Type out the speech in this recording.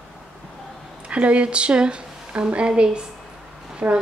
Hello YouTube, I'm Alice from